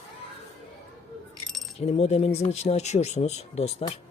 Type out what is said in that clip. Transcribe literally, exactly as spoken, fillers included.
Şimdi modeminizin içini açıyorsunuz dostlar.